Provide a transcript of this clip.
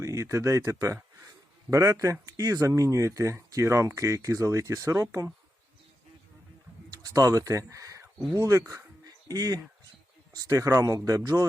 І т.д. і т.п. Берете і замінюєте ті рамки, які залиті сиропом, ставите вулик і з тих рамок, де бджоли,